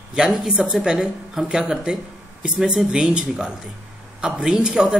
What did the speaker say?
यानी कि सबसे पहले हम क्या करते, इसमें से रेंज निकालते। अब रेंज क्या होता है?